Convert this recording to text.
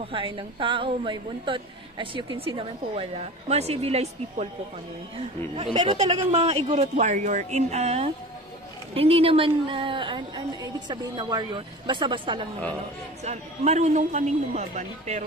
Kumakain ng tao, may buntot. As you can see naman po, wala. Mga civilized people po kami. Pero talagang mga Igorot warrior hindi naman ibig sabihin na warrior, basta-basta lang naman. So, marunong kaming lumaban, pero